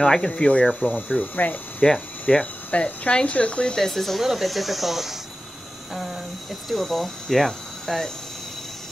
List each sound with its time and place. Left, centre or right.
0.0 s speech: centre
0.4 s speech: left
1.2 s speech: left
1.8 s speech: centre
2.3 s speech: left
3.9 s speech: centre
6.7 s cricket: centre